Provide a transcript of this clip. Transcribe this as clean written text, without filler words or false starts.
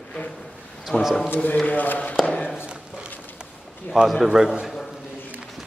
27. With a Positive recommendation.